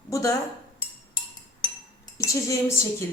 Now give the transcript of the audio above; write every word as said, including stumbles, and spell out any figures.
Bu da içeceğimiz şekilde.